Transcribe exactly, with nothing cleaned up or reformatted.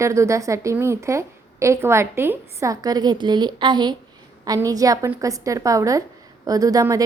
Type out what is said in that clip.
तर दुधासाठी मी इथे एक वाटी साखर घेतलेली आहे आणि जी आपण कस्टर्ड पावडर दुधामध्ये.